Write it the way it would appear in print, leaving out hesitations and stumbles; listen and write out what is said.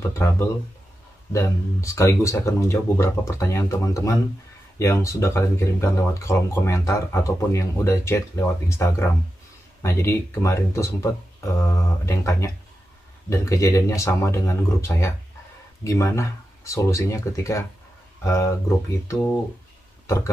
Trouble, dan sekaligus saya akan menjawab beberapa pertanyaan teman-teman yang sudah kalian kirimkan lewat kolom komentar ataupun yang udah chat lewat Instagram. Nah, jadi kemarin itu sempat ada yang tanya dan kejadiannya sama dengan grup saya. Gimana solusinya ketika grup itu terkena